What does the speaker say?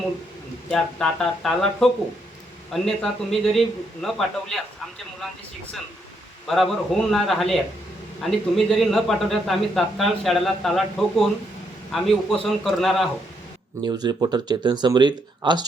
त्या टाला ठोकू, अन्यथा तुम्ही जरी न पाठवल्यास आमच्या मुलांचे शिक्षण बराबर होऊन नाही राहिले आणि तुम्ही जरी न पाठवल्यास आम्ही तात्काळ शाळेला ताला ठोकून आम्ही उपोषण करणार आहोत. न्यूज रिपोर्टर चेतन समरीत, आज.